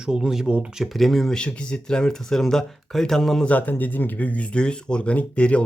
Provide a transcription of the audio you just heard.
Olduğunuz gibi oldukça premium ve şık hissettiren bir tasarımda. Kalite anlamında zaten dediğim gibi %100 organik deri.